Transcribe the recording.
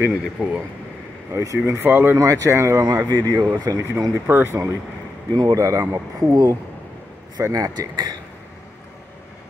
Infinity pool. If you've been following my channel and my videos, and if you know me personally, you know that I'm a pool fanatic.